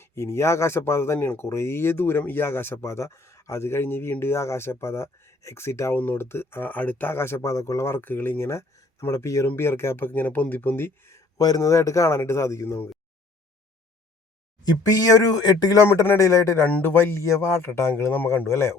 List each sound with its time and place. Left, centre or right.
0.0 s speech: left
11.3 s speech: left
14.7 s speech: left
16.1 s speech: left
16.8 s speech: left
18.4 s speech: left